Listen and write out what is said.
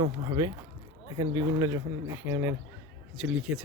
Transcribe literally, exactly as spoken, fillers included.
ভাবে দেখেন বিভিন্ন যখন এখানে কিছু লিখেছে।